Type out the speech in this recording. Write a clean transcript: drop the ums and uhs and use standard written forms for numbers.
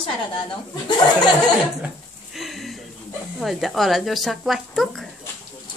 Már odaadom. De aranyosak vagytok.